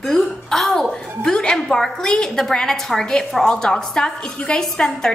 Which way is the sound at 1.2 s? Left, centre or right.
Centre.